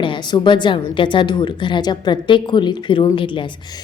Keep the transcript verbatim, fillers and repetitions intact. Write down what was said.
सोबत जाळून त्याचा धूर घराच्या प्रत्येक खोलीत फिरवून घेतल्यास.